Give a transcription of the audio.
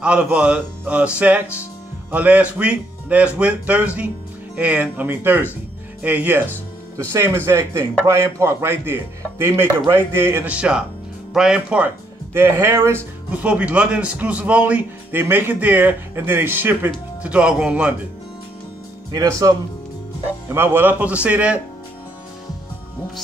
Out of Saks last week, Thursday, and I mean Thursday. And yes, the same exact thing. Bryant Park right there. They make it right there in the shop. Bryant Park. That Harris, who's supposed to be London exclusive only, they make it there and then they ship it to doggone London. Ain't that something? Am I what I supposed to say that? Oops.